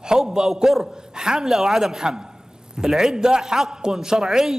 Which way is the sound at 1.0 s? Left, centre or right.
Centre.